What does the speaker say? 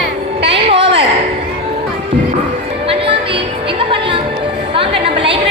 Time over. பண்ணலாமே, எங்க பண்ணலாம்? வாங்க நம்ம.